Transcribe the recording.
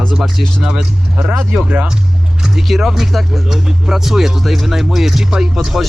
A zobaczcie, jeszcze nawet radio gra i kierownik tak pracuje, tutaj wynajmuje jeepa i podwozi.